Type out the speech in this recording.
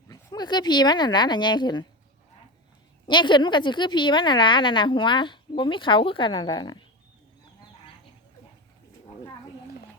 มันก็คือพีมันนั่นล่ะน่ะใหญ่ขึ้น ใหญ่ขึ้นมันก็สิคือพีมันนั่นล่ะนั่นน่ะหัวบ่มีเขาคือกันนั่นล่ะน่ะ